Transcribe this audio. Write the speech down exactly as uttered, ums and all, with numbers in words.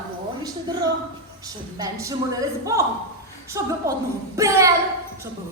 Дороги йшли дороги, щоб менше молились Богу, щоб одного били, щоб.